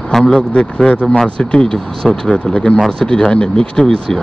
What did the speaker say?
हम लोग देख रहे थे मर्सिडीज सोच रहे थे, लेकिन मर्सिडीज है नहीं, मित्सुबिशी है।